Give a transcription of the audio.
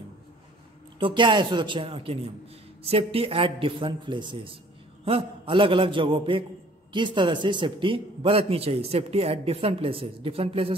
तो क्या है सुरक्षा के नियम? Safety at different places, हाँ, अलग अलग जगहों पे किस तरह से सेफ्टी बरतनी चाहिए। Safety at different places, different places.